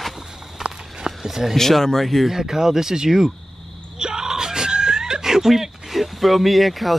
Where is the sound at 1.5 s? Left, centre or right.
Centre.